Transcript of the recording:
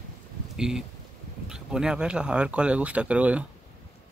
Y se pone a verlas, a ver cuál le gusta, creo yo.